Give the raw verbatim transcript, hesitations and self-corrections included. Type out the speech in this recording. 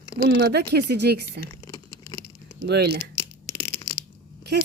Bununla da keseceksin. Böyle. Kes.